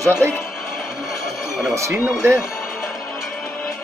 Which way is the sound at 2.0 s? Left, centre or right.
Right.